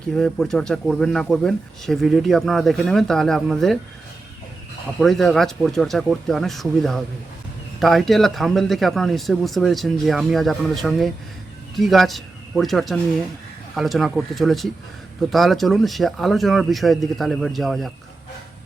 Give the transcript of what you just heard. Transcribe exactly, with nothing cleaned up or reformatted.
কীভাবে পরিচর্যা করবেন না করবেন, সেই ভিডিওটি আপনারা দেখে নেবেন, তাহলে আপনাদের অপরাজিতা গাছ পরিচর্যা করতে অনেক সুবিধা হবে। টাইটেল আর থাম্বনেল দেখে আপনারা নিশ্চয়ই বুঝতে পেরেছেন যে আমি আজ আপনাদের সঙ্গে কী গাছ পরিচর্যা নিয়ে আলোচনা করতে চলেছি। তো তাহলে চলুন সে আলোচনার বিষয়ের দিকে তাহলে এবার যাওয়া যাক।